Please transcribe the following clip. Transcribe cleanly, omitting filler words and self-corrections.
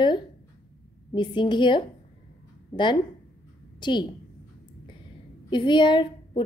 Missing here, then T. If we are put